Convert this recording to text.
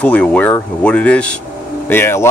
Fully aware of what it is. Yeah, a lot.